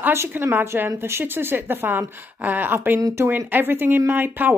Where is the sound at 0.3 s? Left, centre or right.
Right.